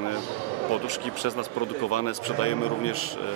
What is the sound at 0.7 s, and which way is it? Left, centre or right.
Speech, left.